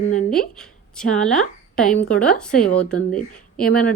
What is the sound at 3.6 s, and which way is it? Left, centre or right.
Speech, left.